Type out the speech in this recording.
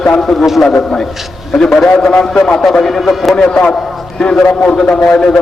शांत झोप लागत नाही. म्हणजे बऱ्याच जणांचं माता भगिनीचं फोन येतात, ते जरा पोरगं दमवायले.